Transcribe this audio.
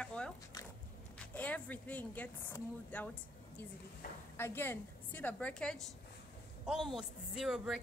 Oil, everything gets smoothed out easily. Again, see the breakage? Almost zero breakage.